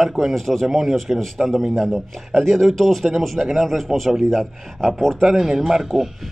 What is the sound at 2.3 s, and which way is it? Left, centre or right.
A man's voice, centre.